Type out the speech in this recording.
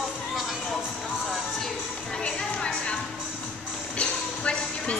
I'm lost. I'm sorry. 2, 3. Okay, that's Marshall. What's your